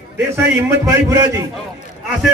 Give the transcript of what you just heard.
Desai Himmatbhai Bhuraji. આશે.